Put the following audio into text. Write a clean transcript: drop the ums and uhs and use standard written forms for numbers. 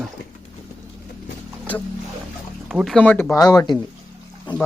పుటిక మట్టి బాగా పట్టింది.